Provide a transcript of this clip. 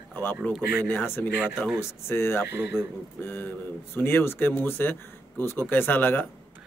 अब आप लोगों को मैं नेहा से मिलवाता हूँ, उससे आप लोग सुनिए उसके मुंह से कि उसको कैसा लगा।